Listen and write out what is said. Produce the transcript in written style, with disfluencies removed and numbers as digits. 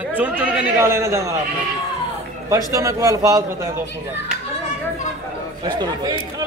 चुन चुन के निकाले ना जानवर आपने। पश्तो में कोई अल्फाज बताएं दोस्तों का, पश्तो में।